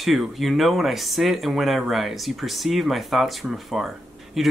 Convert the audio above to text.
2. You know when I sit and when I rise. You perceive my thoughts from afar. You